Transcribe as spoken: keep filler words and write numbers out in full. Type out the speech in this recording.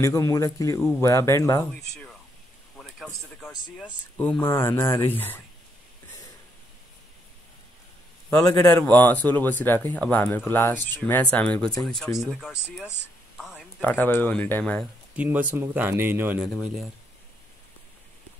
भनेको मुला किले ऊ भयो ब्यान्ड भयो। ओ माना रे। ल ल केटाहरू, सोलो बसिरहेकै। अब हामीहरूको लास्ट म्याच, हामीहरूको चाहिँ स्ट्रिमको tata bye by भन्ने टाइम आयो। तिन बजीसम्मको त हान्ने होइन भनेको थिएँ मैले यार।